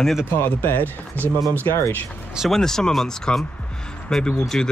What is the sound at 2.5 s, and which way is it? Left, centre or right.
Speech, centre.